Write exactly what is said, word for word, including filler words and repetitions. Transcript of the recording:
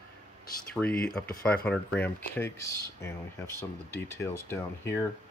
It's three up to five hundred gram cakes, and we have some of the details down here.